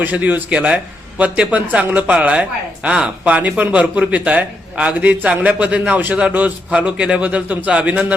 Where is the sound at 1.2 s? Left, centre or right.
Centre.